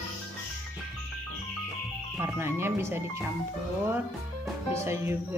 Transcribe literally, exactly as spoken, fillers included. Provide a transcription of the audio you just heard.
Warnanya bisa dicampur, bisa juga.